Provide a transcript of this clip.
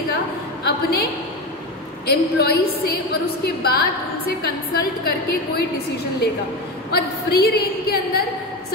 अपने एम्प्लॉइज से और उसके बाद उनसे कंसल्ट करके कोई डिसीजन लेगा। और फ्री रेन के अंदर।